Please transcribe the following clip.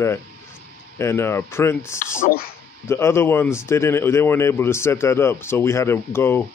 That. And Prince, the other ones, they weren't able to set that up, so we had to go.